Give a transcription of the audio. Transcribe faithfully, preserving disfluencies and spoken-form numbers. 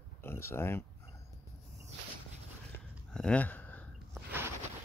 The same. Yeah.